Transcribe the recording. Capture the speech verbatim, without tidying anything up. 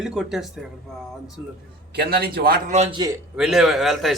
వెళ్ళి కొట్టేస్తాయి అక్కడ అంచుల్లోకి. కింద నుంచి వాటర్లోంచి వెళ్ళే వెళ్తాయి.